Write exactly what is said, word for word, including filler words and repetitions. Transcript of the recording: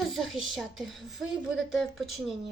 Захищати. Ви будете в подчиненні.